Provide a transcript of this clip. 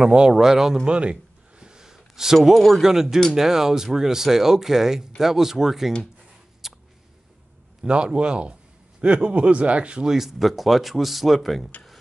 Them all right on the money. So what we're going to do now is we're going to say, okay, that was working not well. It was actually, the clutch was slipping.